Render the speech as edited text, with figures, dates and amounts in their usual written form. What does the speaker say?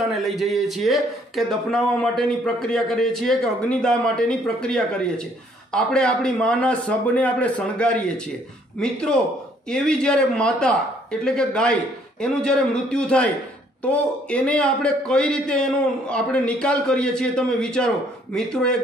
લઈ જઈએ છીએ કે દફનાવવા માટેની પ્રક્રિયા કરીએ છીએ કે અગ્નિદાહ માટેની પ્રક્રિયા કરીએ છીએ. આપણે આપણી માના શબને આપણે શણગારીએ છીએ. મિત્રો, એવી જ્યારે માતા એટલે કે ગાય, એનું જ્યારે મૃત્યુ થાય તો એને આપણે કઈ રીતે એનો આપણે નિકાલ કરીએ છીએ, તમે વિચારો મિત્રો. એ.